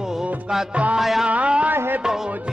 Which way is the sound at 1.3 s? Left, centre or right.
Right.